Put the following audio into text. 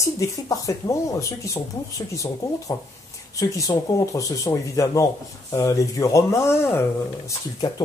Décrit parfaitement ceux qui sont pour, ceux qui sont contre. Ceux qui sont contre, ce sont évidemment les vieux Romains, style Caton.